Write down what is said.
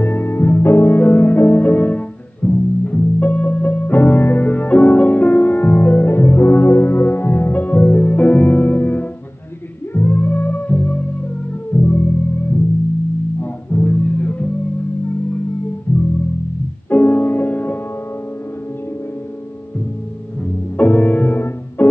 That's all. What's that? You could. Oh, what did you do? I'm at the G major.